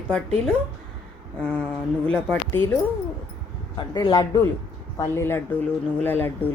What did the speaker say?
పట్టీలు, నువ్వుల పట్టీలు అంటే లడ్డూలు, పల్లి లడ్డూలు, నువ్వుల లడ్డూలు.